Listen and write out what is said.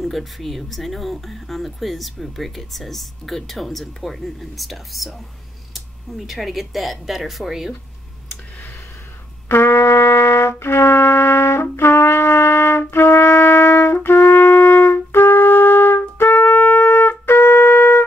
Good for you, because I know on the quiz rubric it says good tone's important and stuff, so let me try to get that better for you.